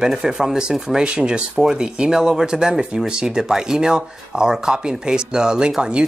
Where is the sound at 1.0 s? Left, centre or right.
Centre.